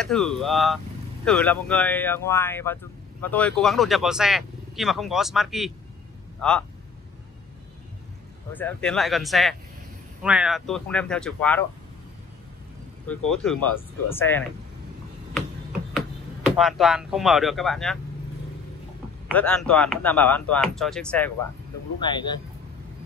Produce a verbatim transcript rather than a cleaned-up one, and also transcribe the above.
Thử uh, thử là một người ngoài và và tôi cố gắng đột nhập vào xe khi mà không có Smart Key. Đó. Tôi sẽ tiến lại gần xe. Lúc này là tôi không đem theo chìa khóa đâu. Tôi cố thử mở cửa xe này. Hoàn toàn không mở được các bạn nhé. Rất an toàn, vẫn đảm bảo an toàn cho chiếc xe của bạn. Đúng lúc này đây.